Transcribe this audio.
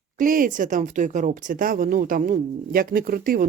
Клеїться там в той коробці, да, воно там, ну, як не крути, воно.